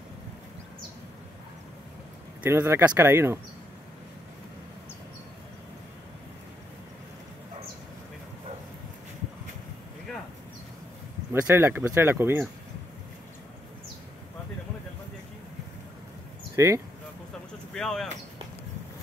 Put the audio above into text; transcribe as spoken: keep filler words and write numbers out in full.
Tiene otra cáscara ahí, ¿no? Venga. Muéstrale la, muéstrale la comida. Tirémosle ya el balde aquí. ¿Sí? Le va a costar mucho cuidado, vea.